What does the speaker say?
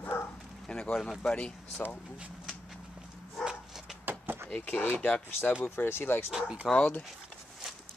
Gonna go to my buddy, Sultan, aka Dr. Subwoofer, as he likes to be called.